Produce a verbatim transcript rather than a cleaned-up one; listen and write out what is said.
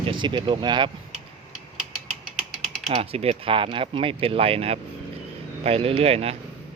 จะสิบเอ็ดลงนะครับ อ่าสิบเอ็ดผ่านนะครับ ไม่เป็นไรนะครับ ไปเรื่อยๆนะ